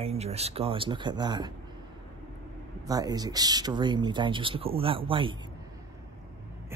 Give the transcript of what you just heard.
Dangerous, guys, look at that. That is extremely dangerous. Look at all that weight.